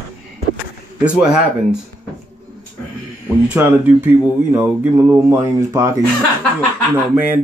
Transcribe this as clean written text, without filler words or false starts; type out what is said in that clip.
This is what happens when you're trying to do people, you know, give him a little money in his pocket. You know, man.